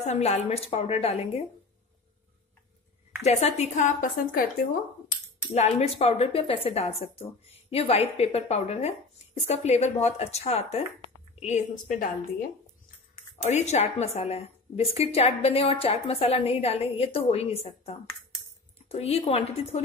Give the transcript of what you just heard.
हम लाल मिर्च पाउडर डालेंगे। जैसा तीखा आप पसंद करते हो लाल मिर्च पाउडर भी आप ऐसे डाल सकते हो। ये white pepper powder है, इसका फ्लेवर बहुत अच्छा आता है, ये उस पर डाल दिए। और ये चाट मसाला है। बिस्किट चाट बने और चाट मसाला नहीं डाले ये तो हो ही नहीं सकता। तो ये क्वांटिटी थोड़ी।